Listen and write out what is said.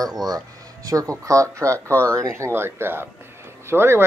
Or a circle car, track car or anything like that. So anyway,